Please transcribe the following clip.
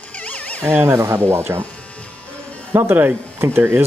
And I don't have a wall jump. Not that I think there is